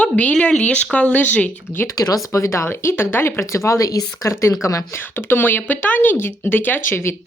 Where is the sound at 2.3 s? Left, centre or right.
Left.